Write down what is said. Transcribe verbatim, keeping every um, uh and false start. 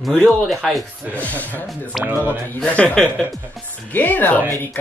無料で配布する。なんでそんなこと言い出したの？すげえな、アメリカ。